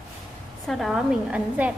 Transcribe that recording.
Sau đó mình ấn dẹt.